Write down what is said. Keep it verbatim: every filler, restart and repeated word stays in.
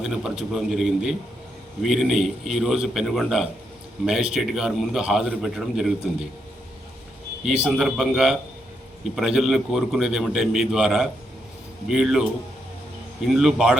స్వాధీనపరచుకోవడం జరిగింది. వీరిని ఈరోజు పెనుగొండ మ్యాజిస్ట్రేట్ గారి ముందు హాజరు పెట్టడం జరుగుతుంది. ఈ సందర్భంగా ఈ ప్రజలను కోరుకునేది ఏమంటే, మీ ద్వారా వీళ్ళు ఇండ్లు బాడ.